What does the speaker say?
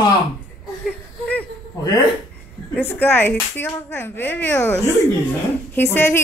Mom. Okay? This guy, he see all kind of videos. Killing me, man. He said he